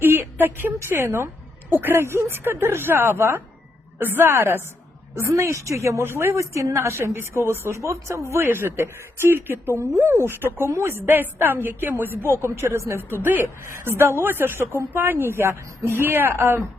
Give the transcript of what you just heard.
І таким чином українська держава зараз знищує можливості нашим військовослужбовцям вижити тільки тому, що комусь десь там якимось боком через не втуди здалося, що компанія є.